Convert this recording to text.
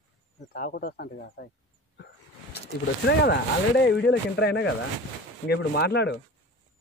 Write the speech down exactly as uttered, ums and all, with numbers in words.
నువ్వు తాగుకుంటూ వస్తాను కదా సాయి. ఇప్పుడు వచ్చినా కదా, ఆల్రెడీ వీడియోలోకి ఎంటర్ అయినా కదా, ఇంక ఇప్పుడు మాట్లాడు.